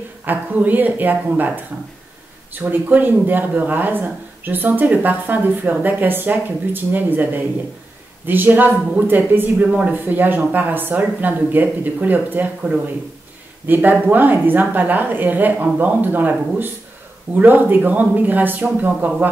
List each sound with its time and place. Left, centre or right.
0.2 s speech: right
2.5 s speech: right